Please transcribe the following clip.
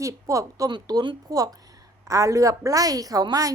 พวกต้มตุ๋น พวกเหลือบไลเข้ามา